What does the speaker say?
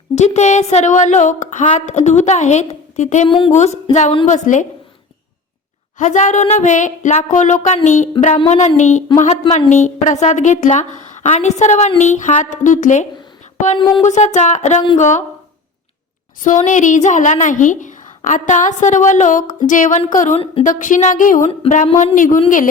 जिथे सर्व लोक हात धुत आहेत तिथे मुंगूस जाऊन बसले. हजारो नव्हे, लाखो लोकांनी, ब्राह्मणांनी, महात्मांनी प्रसाद घेतला आणि सर्वांनी हात धुतले, पण मुंगुसाचा रंग सोनेरी झाला नाही. आता सर्व लोक जेवण करून दक्षिणा घेऊन ब्राह्मण निघून गेले.